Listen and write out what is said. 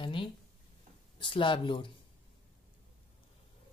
यानी slab load.